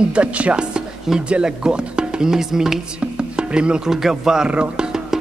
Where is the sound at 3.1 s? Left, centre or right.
Centre.